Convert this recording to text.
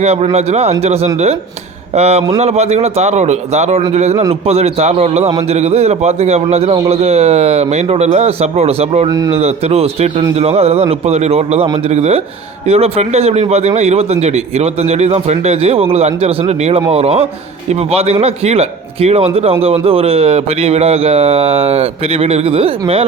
அப்படின்னாச்சுன்னா 5.5 cent. முன்னால் பார்த்தீங்கன்னா தார் ரோடு. தார் ரோடுன்னு சொல்லியாச்சுன்னா 30 அடி தார் ரோட்டில் தான் அமைஞ்சிருக்குது. இதில் பார்த்தீங்க அப்படின்னாச்சுன்னா உங்களுக்கு மெயின் ரோடில் சப் ரோடுன்னு தெரு ஸ்ட்ரீட்டுன்னு சொல்லுவாங்க. அதில் தான் 30 அடி ரோட்டில் தான் அமைஞ்சிருக்குது. இதோட ஃப்ரண்டேஜ் அப்படின்னு பார்த்தீங்கன்னா 25 அடி. 25 அடி தான் ஃப்ரண்டேஜ். உங்களுக்கு 5.5 சென்ட் நீளமாக வரும். இப்போ பார்த்தீங்கன்னா கீழே வந்துட்டு அவங்க வந்து ஒரு பெரிய வீடாக பெரிய வீடு இருக்குது. மேலே.